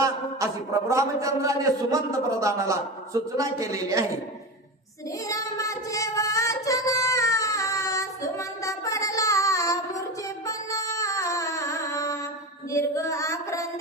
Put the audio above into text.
अशी प्रभू रामचंद्राने सुमंत प्रधानाला सूचना केलेली आहे. श्रीरामाचे वचन सुमंत पडला मूर्छेपण, दीर्घ आक्रंदे.